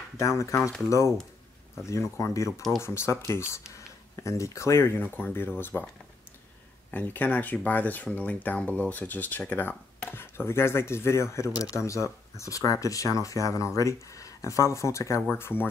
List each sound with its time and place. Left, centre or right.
0.2 s speech: left
6.9 s speech: left
15.3 s speech: left